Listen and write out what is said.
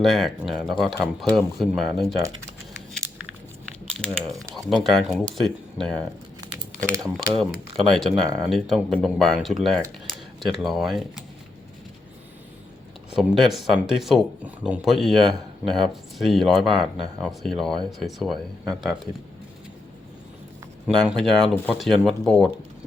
แรกนะแล้วก็ทำเพิ่มขึ้นมาเนื่องจาก ความต้องการของลูกศิษย์นะฮะ ก็เลยทำเพิ่มก็เลยจะหนาอันนี้ต้องเป็นบางๆชุดแรก700สมเด็จสันติสุขหลวงพ่อเอียนะครับ400 บาทนะเอา400สวยๆหน้าตาติด นางพญาหลวงพ่อเทียนวัดโบสถ์